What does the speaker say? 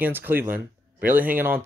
Against Cleveland, barely hanging on.